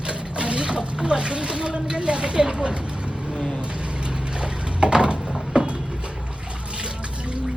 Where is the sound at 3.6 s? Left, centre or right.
Right.